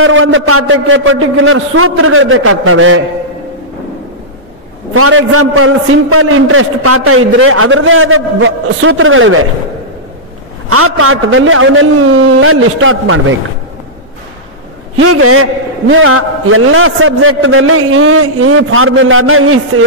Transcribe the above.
ಒಂದು ಪಾಠಕ್ಕೆ ಪರ್ಟಿಕ್ಯುಲರ್ ಸೂತ್ರಗಳು ಬೇಕಾಗ್ತವೆ. For example, simple interest ಪಾಠ ಇದ್ರೆ ಅದರದೇ ಆದ ಸೂತ್ರಗಳಿವೆ. ಆ ಪಾಠದಲ್ಲಿ ಅವನ್ನೆಲ್ಲ ಲಿಸ್ಟ್ ಔಟ್ ಮಾಡಬೇಕು. ಹೀಗೆ ನೀವು ಎಲ್ಲ ಸಬ್ಜೆಕ್ಟ್ದಲ್ಲಿ ಈ ಫಾರ್ಮುಲಾನ ಈ